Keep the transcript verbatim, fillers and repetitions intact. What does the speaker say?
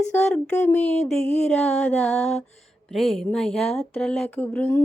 స్వర్గమే దిగిరాదా, ప్రేమయాత్రలకు బృంద.